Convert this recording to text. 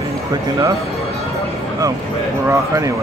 Quick enough. Oh, we're off anyway.